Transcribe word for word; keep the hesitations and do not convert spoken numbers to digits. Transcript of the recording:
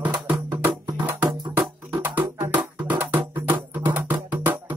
(no speech)